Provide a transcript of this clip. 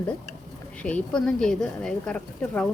ഷേപ്പൊന്നും ചെയ്ത്, അതായത് correct round.